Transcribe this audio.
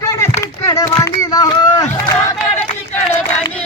तिकड बांधिला हो.